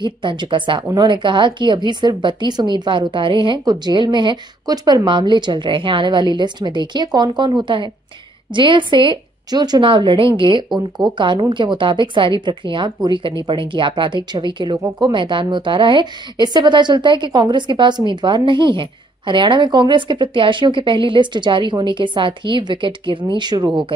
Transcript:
भी तंज कसा। उन्होंने कहा कि अभी सिर्फ 32 उम्मीदवार उतारे हैं, कुछ जेल में हैं, कुछ पर मामले चल रहे हैं। आने वाली लिस्ट में देखिए कौन कौन होता है। जेल से जो चुनाव लड़ेंगे उनको कानून के मुताबिक सारी प्रक्रिया पूरी करनी पड़ेगी। आपराधिक छवि के लोगों को मैदान में उतारा है, इससे पता चलता है कि कांग्रेस के पास उम्मीदवार नहीं है। हरियाणा में कांग्रेस के प्रत्याशियों की पहली लिस्ट जारी होने के साथ ही विकेट गिरनी शुरू हो गई।